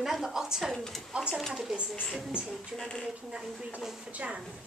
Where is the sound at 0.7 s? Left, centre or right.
Centre.